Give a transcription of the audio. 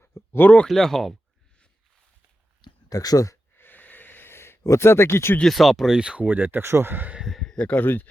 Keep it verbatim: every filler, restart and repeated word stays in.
Горох лягав. Так що оце такі чудеса происходять. Так що, як кажуть,